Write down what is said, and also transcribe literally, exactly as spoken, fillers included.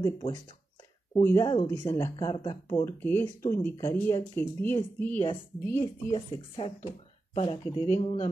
De puesto. Cuidado, dicen las cartas, porque esto indicaría que diez días, diez días exactos para que te den una